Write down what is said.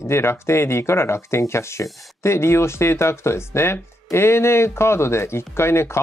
で、楽天 Edy から楽天キャッシュで利用していただくとですね、ANA カードで1回ね、買